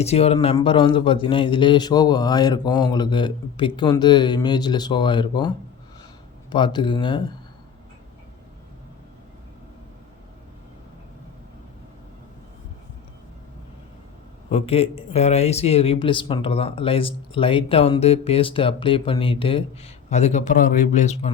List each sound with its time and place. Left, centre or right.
0.0 s speech: centre
14.5 s speech: centre